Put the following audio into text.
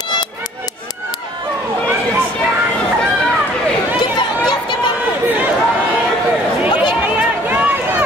Get back, yes, get back. Okay.